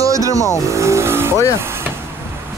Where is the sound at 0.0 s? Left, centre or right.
Right.